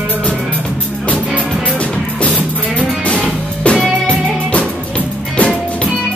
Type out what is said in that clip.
(no speech)